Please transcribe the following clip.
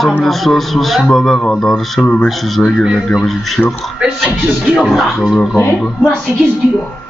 Son bir su baba kaldı arkadaşlar. 500 liraya gelecek, yapacak bir şey yok. 8 diyor bura. Baba kaldı. Bura 8 diyor.